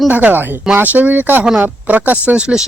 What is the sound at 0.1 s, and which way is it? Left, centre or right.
Speech, right.